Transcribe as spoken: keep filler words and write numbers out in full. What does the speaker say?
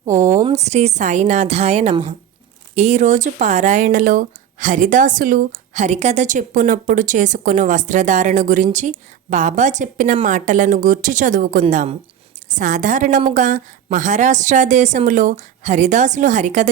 ఓం శ్రీ సాయినాథాయ నమః. ఈరోజు పారాయణలో హరిదాసులు హరికథ చెప్పునప్పుడు చేసుకున్న వస్త్రధారణ గురించి బాబా చెప్పిన మాటలను గూర్చి చదువుకుందాము. సాధారణముగా మహారాష్ట్ర దేశములో హరిదాసులు హరికథ.